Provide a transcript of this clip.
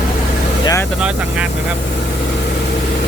เดี๋ยวให้ตาน้อยสั่งงานกันครับ